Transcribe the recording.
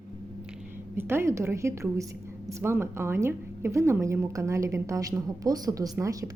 Вітаю, дорогі друзі! З вами Аня і ви на моєму каналі вінтажного посуду «Знахідки.